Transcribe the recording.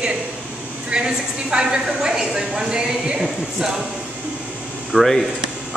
In 365 different ways in one day a year. So great.